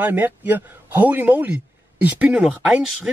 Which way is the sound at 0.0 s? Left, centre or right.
Right.